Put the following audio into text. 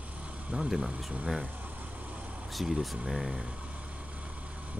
なんでなんでしょうね。不思議ですね。